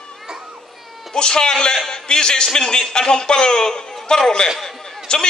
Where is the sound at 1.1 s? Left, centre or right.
Left.